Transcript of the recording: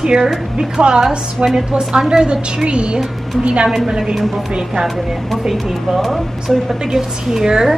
Here because when it was under the tree, hindi namin malagay yung buffet cabinet, buffet table. So we put the gifts here.